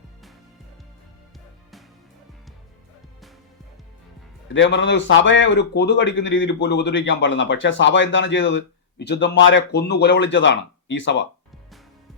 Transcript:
ഇദ്ദേഹം പറയുന്നത് സഭയെ ഒരു കൊതുകടിക്കുന്ന രീതിയിൽ പോലും ഉപദ്രവിക്കാൻ പാടില്ല. പക്ഷേ സഭ എന്താണ് ചെയ്തത്? വിശുദ്ധന്മാരെ കൊന്നു കൊലവിളിച്ചതാണ് ഈ സഭ.